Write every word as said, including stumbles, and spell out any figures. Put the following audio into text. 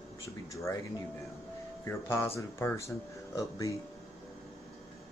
Should be dragging you down. If you're a positive person, upbeat,